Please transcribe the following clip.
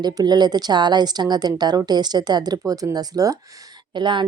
పిల్లలు అయితే చాలా ఇష్టంగా తింటారు. టేస్ట్ అయితే అదిరిపోతుంది అసలు. ఎలా.